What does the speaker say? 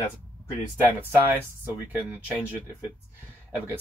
That's a pretty standard size, so we can change it if it ever gets